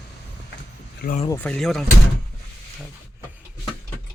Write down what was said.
ลองระบบไฟเลี้ยวต่างๆครับ